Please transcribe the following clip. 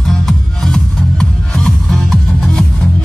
(no speech)